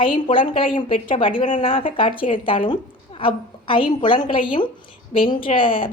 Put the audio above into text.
ஐம்புலன்களையும் பெற்ற வடிவனாக காட்சியளித்தாலும் ஐம்புலன்களையும் வென்ற.